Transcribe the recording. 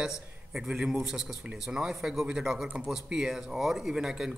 It will remove successfully. So now if I go with the docker compose ps, or even I can